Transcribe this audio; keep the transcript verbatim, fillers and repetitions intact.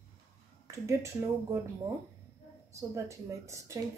To get to know God more so that He might strengthen.